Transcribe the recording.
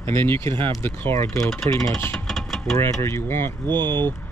And then you can have the car go pretty much wherever you want. Whoa.